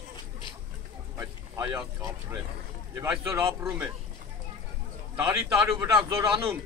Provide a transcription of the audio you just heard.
Բայց հայ ազգը ապրել եւ այսօր ապրում է։ Տարի տարու վրա զորանում։